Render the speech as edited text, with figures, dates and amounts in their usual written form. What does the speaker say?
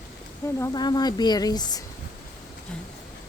And all my berries.